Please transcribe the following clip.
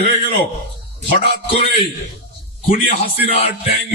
হয়ে গেল। হঠাৎ করেই খুনি হাসিনার ট্যাঙ্ক।